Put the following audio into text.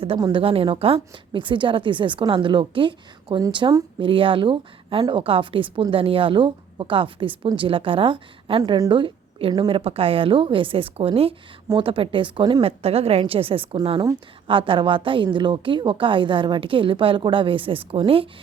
ముందుగా నేను ఒక మిక్సీ జార తీసేసుకొని అందులోకి కొంచెం మిరియాలు అండ్ ఒక half tea spoon ధనియాలు, ఒక half tea spoon జీలకర్ర అండ్ 2 ఎండుమిరపకాయలు వేసేసుకొని మూత పెట్టేసుకొని మెత్తగా గ్రైండ్ చేసేసుకున్నాను. ఆ తర్వాత ఇందులోకి ఒక 5-6 వాటికి ఎల్లిపాయలు కూడా వేసేసుకొని.